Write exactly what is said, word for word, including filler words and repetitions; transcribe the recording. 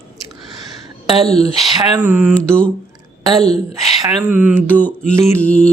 আলহামদু আলহামদু।